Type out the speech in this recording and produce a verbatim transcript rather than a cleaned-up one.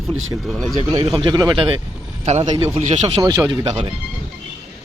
Police কিন্তু মানে যে কোনো এরকম যে কোনো ম্যাটারে থানা তাইলেও পুলিশের সবসময় সহযোগিতা করে।